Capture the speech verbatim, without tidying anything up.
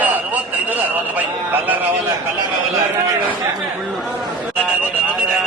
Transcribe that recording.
ಅರವತ್ತೈದು ಅರವತ್ತು ರೂಪಾಯಿ. ಕಲರ್ ಅವಲ್ಲ, ಕಲರ್ ಅವಲ್ಲ.